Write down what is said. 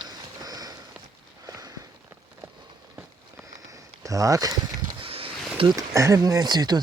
Так. Тут грибниці, тут.